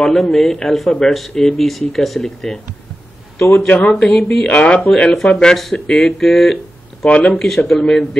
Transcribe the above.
Column में alphabets ABC कैसे लिखते हैं। तो जहाँ कहीं भी आप अल्फ़ाबेट्स एक कॉलम की शक्ल में।